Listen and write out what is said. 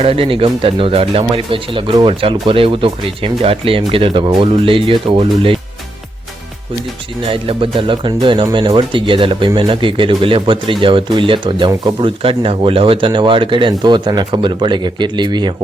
અડે ની ગમતા જ નહોતા. એટલે અમારી પાસે છેલ્લા ગ્રોવર ચાલુ કરે એવું તો ખરી છે એમ આટલે એમ કહેતો હતો કે ઓલું લઈ લ્યો તો ઓલું લઈ. કુલદીપસિંહના એટલા બધા લખણ જોઈને અમે એને વર્તી ગયા હતા. એટલે પછી મેં નક્કી કર્યું કે લે ભત્રીજા, હવે તું લેતો જા, હું કપડું જ કાઢી નાખું. એટલે હવે તને વાળ કર્યા ને તો તને ખબર પડે કે કેટલી વીહે.